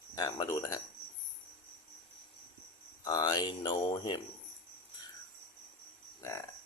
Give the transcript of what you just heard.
มาดูนะฮะ I know him นะ